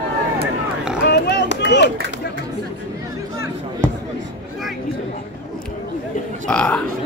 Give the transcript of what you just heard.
Oh, well done!